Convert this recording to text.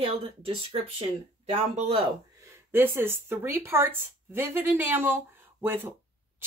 Description down below. This is 3 parts Vivid Enamel with